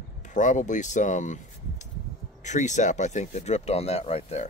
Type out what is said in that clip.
Probably some tree sap, I think, that dripped on that right there.